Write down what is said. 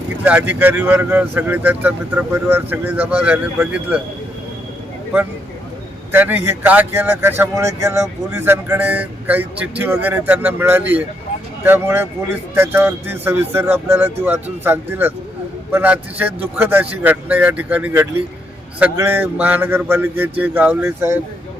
इथले अधिकारी वर्ग सगळे, त्यांचा मित्रपरिवार सगळे जमा झाले, बघितलं. पण त्याने हे का केलं, कशामुळे केलं, पोलिसांकडे काही चिठ्ठी वगैरे त्यांना मिळाली आहे, त्यामुळे पोलीस त्याच्यावरती सविस्तर आपल्याला ती वाचून सांगतीलच. पण अतिशय दुःखद अशी घटना या ठिकाणी घडली. सगळे महानगरपालिकेचे गावले साहेब.